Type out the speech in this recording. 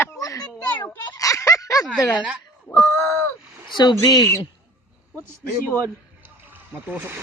Put it there, okay? So big. What is this one? Matusok.